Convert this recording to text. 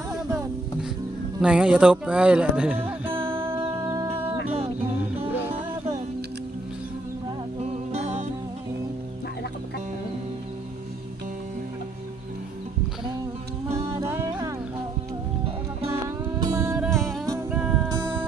Anai ngă YouTube ai lĕ.